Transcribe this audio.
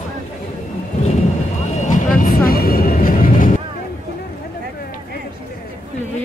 25.